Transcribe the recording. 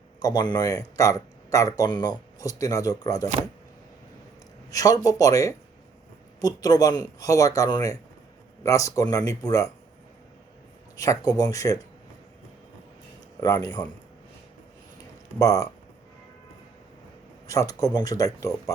ক্রমান্বয়ে কারকর্ণ হস্তিনাজক রাজা হয়। সর্বপরে পুত্রবান হওয়ার কারণে রাজকন্যা নিপুরা শাক্য বংশের রানী হন বা শাক্য বংশের দায়িত্ব।